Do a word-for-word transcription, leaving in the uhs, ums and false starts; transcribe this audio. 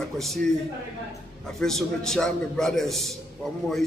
Kwasi. Afei so mekyia me brothers wɔn mo.